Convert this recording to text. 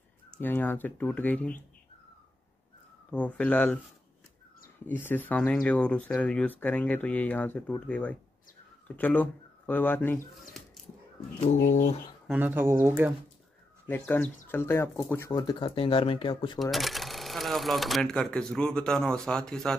या यहाँ से टूट गई थी। तो फ़िलहाल इसे सामेंगे और उसे यूज़ करेंगे। तो ये यहाँ से टूट गई भाई, तो चलो कोई बात नहीं, जो होना था वो हो गया। लेकिन चलते हैं, आपको कुछ और दिखाते हैं घर में क्या कुछ हो रहा है। अच्छा लगा व्लॉग कमेंट करके ज़रूर बताना और साथ ही साथ।